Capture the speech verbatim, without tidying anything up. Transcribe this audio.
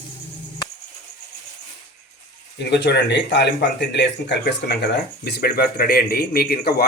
ఇదిగో చూడండి, తాలింపు అంత ఇందులో వేసుకుని కలిపేసుకున్నాం కదా, బిసిబెళ్ళ బాత్ రెడీ అండి. మీకు ఇంకా.